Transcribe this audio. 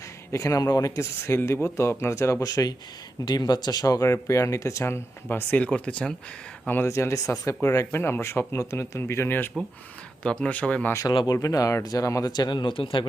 এখানে আমরা অনেক কিছু সেল দিব। তো আপনারা যারা অবশ্যই ডিম বাচ্চা সহকারে পেয়ার নিতে চান বা সেল করতে চান, আমাদের চ্যানেলটি সাবস্ক্রাইব করে রাখবেন। আমরা সব নতুন নতুন ভিডিও নিয়ে আসবো। তো আপনারা সবাই মাশাআল্লাহ বলবেন। আর যারা আমাদের চ্যানেল নতুন থাকবেন।